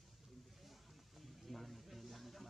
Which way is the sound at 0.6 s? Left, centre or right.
Centre.